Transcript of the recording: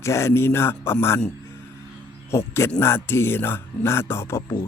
แค่นี้นะ ประมาณ 6-7 นาทีเนาะหน้าต่อพ่อปู่